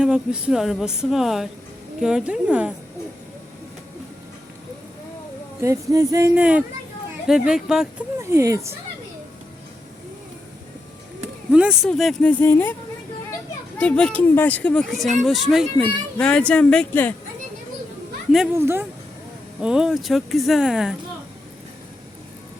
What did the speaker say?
Bak bir sürü arabası var. Gördün mü? Defne Zeynep. Bebek baktın mı hiç? Bu nasıl Defne Zeynep? Dur bakayım, başka bakacağım. Boşuma gitmedi. Vereceğim, bekle. Ne buldun? Oo, çok güzel.